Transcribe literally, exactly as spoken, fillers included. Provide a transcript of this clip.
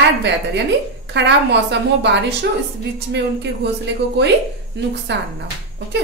Weather यानी खराब मौसम हो, बारिश हो, इस बीच में उनके घोंसले को कोई नुकसान ना हो। ओके।